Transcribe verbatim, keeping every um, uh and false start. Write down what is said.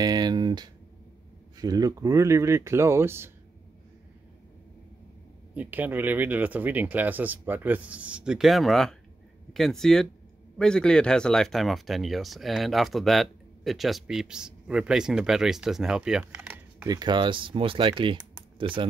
And if you look really, really close, you can't really read it with the reading glasses, but with the camera, you can see it. Basically, it has a lifetime of ten years, and after that, it just beeps. Replacing the batteries doesn't help you, because most likely the